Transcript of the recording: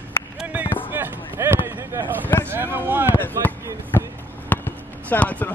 That nigga snap. Hey, hit that. 7-1. That's like getting sick. Shout out to the.